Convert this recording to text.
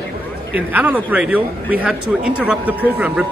In analog radio, we had to interrupt the program.